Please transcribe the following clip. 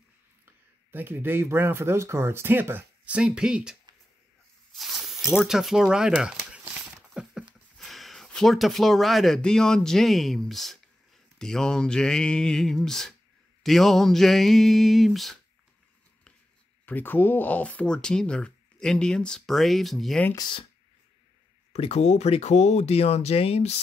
Thank you to Dave Brown for those cards. Tampa, St. Pete, Florida, Florida. Florida, Florida, Dion James. Dion James. Dion James. Pretty cool. All four teams. They're Indians, Braves, and Yanks. Pretty cool, pretty cool. Dion James.